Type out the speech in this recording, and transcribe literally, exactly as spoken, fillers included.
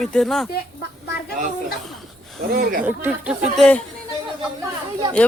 पिते ना, एकटी एकटी पिते. हे.